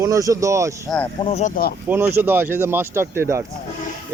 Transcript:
1510। হ্যাঁ, 1510। 1510। এই যে মাস্টার ট্রেডার্স।